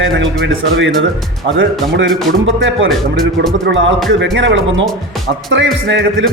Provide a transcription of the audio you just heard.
നിങ്ങൾക്ക് വേണ്ടി സെർവ് ചെയ്യുന്നത്. അത് നമ്മുടെ ഒരു കുടുംബത്തെ പോലെ, നമ്മുടെ ഒരു കുടുംബത്തിലുള്ള ആൾക്ക് എങ്ങനെ വിളമ്പുന്നോ അത്രയും സ്നേഹത്തിലും.